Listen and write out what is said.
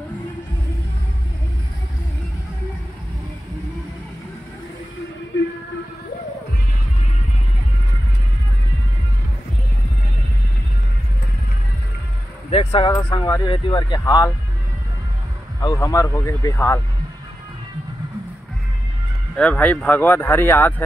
देख सकत हो संगवारी हो, एती बर के हाल, अउ हमर हो गए बेहाल। ए भाई, भगवा धारी आत हे।